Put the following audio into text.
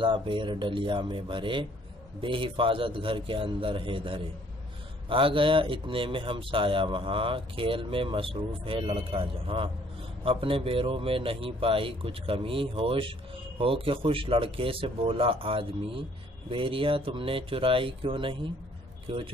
बेर डलिया में भरे, बेहिफाजत घर के अंदर है धरे। आ गया इतने में हमसाया वहाँ, खेल में मसरूफ़ है लड़का जहाँ। अपने बेरों में नहीं पाई कुछ कमी, होश हो के खुश लड़के से बोला आदमी, बेरिया तुमने चुराई क्यों नहीं, क्यों?